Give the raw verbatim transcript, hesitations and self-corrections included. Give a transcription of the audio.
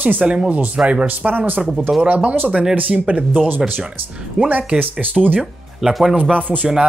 Instalemos los drivers para nuestra computadora, vamos a tener siempre dos versiones. Una que es Studio, la cual nos va a funcionar.